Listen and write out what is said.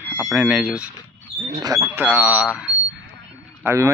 अपने नहीं जो सकता। अभी मैं।